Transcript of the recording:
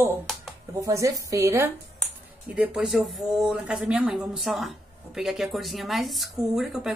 Eu vou fazer feira e depois eu vou na casa da minha mãe, vamos almoçar lá. Vou pegar aqui a corzinha mais escura, que eu pego.